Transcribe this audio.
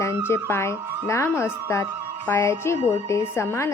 त्यांचे पाय लांब असतात. पायाची बोटे समान.